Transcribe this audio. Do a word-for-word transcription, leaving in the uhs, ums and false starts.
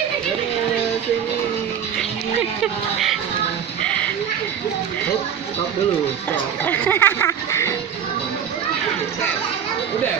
Sini. Stop dulu. Stop. Udah.